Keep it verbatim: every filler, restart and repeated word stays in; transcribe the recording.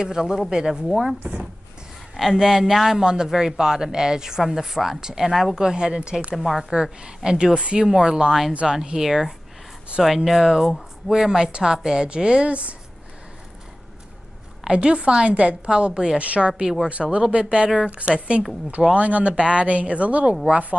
Give it a little bit of warmth. And then now I'm on the very bottom edge from the front, and I will go ahead and take the marker and do a few more lines on here so I know where my top edge is. I do find that probably a Sharpie works a little bit better because I think drawing on the batting is a little rough.